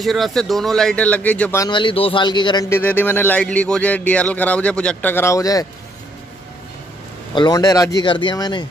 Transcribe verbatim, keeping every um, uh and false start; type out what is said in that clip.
आशीर्वाद से दोनों लाइटें लग गई जापान वाली, दो साल की गारंटी दे दी मैंने। लाइट लीक हो जाए, D R L खराब हो जाए, प्रोजेक्टर खराब हो जाए, और लौंडे राजी कर दिया मैंने।